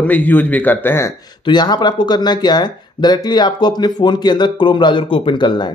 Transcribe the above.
में यूज भी करते हैं। तो यहाँ पर आपको करना क्या है, डायरेक्टली आपको अपने फोन के अंदर क्रोम ब्राउजर को ओपन करना है।